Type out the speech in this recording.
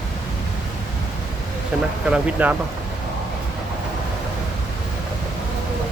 ใช่ไหมกำลังวิทย์น้ำป่ะ?